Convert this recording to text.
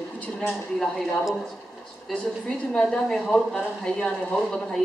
Ku jirnaa haddii Ilaaha yidhaahdo. Dee suxufiyiintu maadaamay hawl qaran hayaan, ay hawl badan hayaan.